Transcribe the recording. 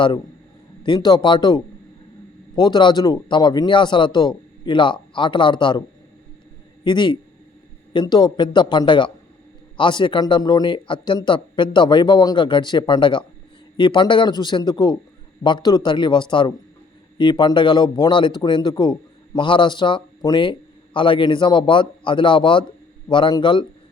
దీంతో పాటు పోతురాజులు తమ విన్యాసాలతో ఇలా ఆటలాడతారు. ఇది ఎంతో పెద్ద పండగ. ఆసియా ఖండంలోనే అత్యంత పెద్ద వైభవంగా గడిచే పండగ. ఈ పండగను చూసేందుకు భక్తులు తరలి వస్తారు. ఈ పండగలో బోనాలు ఎత్తుకునేందుకు మహారాష్ట్ర, పుణే, అలాగే నిజామాబాద్, ఆదిలాబాద్, వరంగల్.